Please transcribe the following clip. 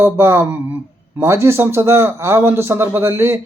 ಒಬ್ಬ ಮಾಜಿ ಸಂಸದ ಆ ಒಂದು ಸಂದರ್ಭದಲ್ಲಿ.